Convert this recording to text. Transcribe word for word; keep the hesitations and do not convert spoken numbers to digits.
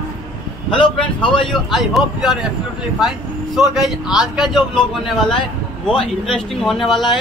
Hello friends, how are you? I hope you are absolutely fine. So guys, आज का जो vlog होने वाला है वो इंटरेस्टिंग होने वाला है।